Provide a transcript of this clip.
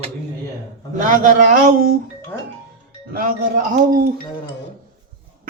ನಾಗರಾವು, ನಾಗರಾವು.